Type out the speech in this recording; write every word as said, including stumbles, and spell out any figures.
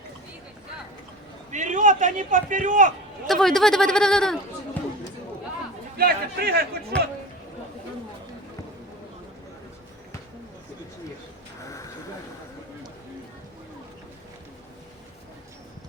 Вперед, а не поперек! Давай, давай, давай, давай, давай, давай. Цепляйся, прыгай хоть что.